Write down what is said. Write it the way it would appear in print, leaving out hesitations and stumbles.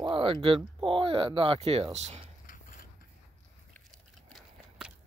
What a good boy that Doc is.